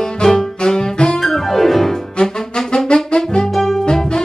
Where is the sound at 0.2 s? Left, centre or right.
Centre.